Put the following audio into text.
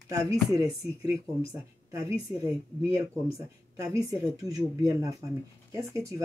Ta vie serait sucrée comme ça. Ta vie serait miel comme ça. Ta vie serait toujours bien, la famille. Qu'est-ce que tu vas